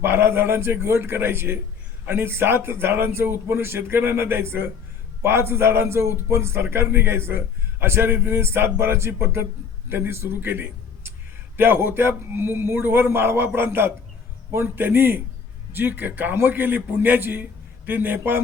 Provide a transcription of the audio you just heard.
12 झाडांचे गट करायचे आणि 7 झाडांचं उत्पन्न शेतकऱ्यांना द्यायचं, 5 झाडांचं उत्पन्न सरकारने घ्यायचं. अशा रीतीने 7-12ची पद्धत त्यांनी सुरू केली. त्या होत्या मूठभर माळवा प्रांतात, पण त्यांनी जी कामं केली पुण्याची, ती नेपाळ.